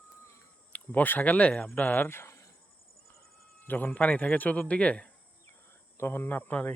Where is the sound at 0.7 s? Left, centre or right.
Left.